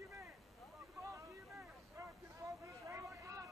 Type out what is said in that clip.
Your man. Get the ball to your man. Get the ball to your man.